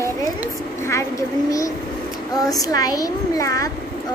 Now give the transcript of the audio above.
Parents had given me a slime lab.